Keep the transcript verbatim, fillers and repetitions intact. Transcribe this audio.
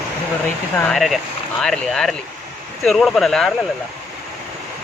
ഒരു വെറൈറ്റി സാധനം. ആരക ആരല് ആരല് ചെറുകുളപ്പനല്ല, ആരലല്ല.